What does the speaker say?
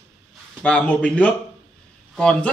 Và một bình nước. Còn rất.